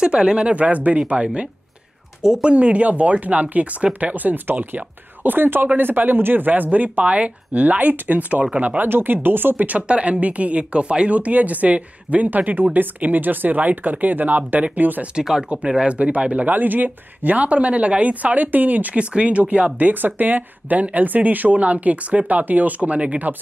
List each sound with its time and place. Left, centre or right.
0.0 s speech: right
8.8 s speech: right
9.7 s speech: right
15.7 s speech: right
18.9 s speech: right
22.8 s speech: right